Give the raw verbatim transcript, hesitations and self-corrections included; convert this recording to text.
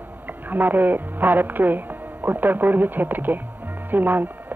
हमारे भारत के उत्तर पूर्वी क्षेत्र के सीमांत।